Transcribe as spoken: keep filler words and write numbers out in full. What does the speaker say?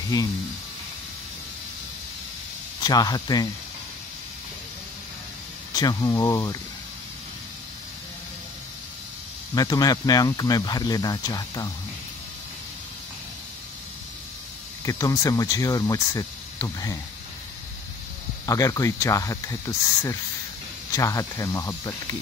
हीन चाहतें चहूं ओर, मैं तुम्हें अपने अंक में भर लेना चाहता हूं कि तुमसे मुझे और मुझसे तुम्हें अगर कोई चाहत है तो सिर्फ चाहत है मोहब्बत की।